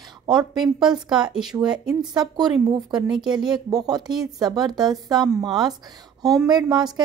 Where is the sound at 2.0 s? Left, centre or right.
Centre.